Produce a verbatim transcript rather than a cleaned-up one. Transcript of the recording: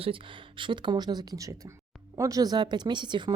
Досить швидко можна закінчити. Отже, за п'ять місяців.